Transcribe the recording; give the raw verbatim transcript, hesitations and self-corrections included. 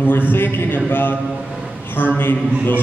We're thinking about harming those.